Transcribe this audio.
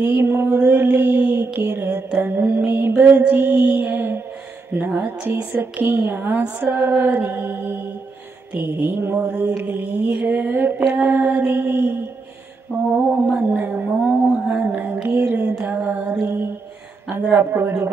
मुरली कीर्तन में बजी है, नाची सखियां सारी। तेरी मुरली है प्यारी, ओ मन मोहन गिरधारी। अगर आपको वीडियो।